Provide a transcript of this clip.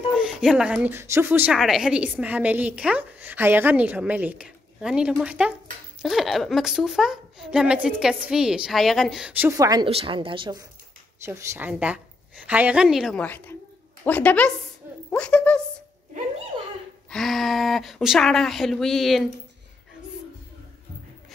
يلا غني. شوفوا شعرها، هذه اسمها مليكة. هيا غني لهم مليكة، غني لهم وحدة. مكسوفة؟ لا ما تتكسفيش. هيا غني. شوفوا وش عندها، شوف شوف وش عندها. هيا غني لهم واحدة، واحدة بس، واحدة بس. غني لها. ها وشعرها حلوين.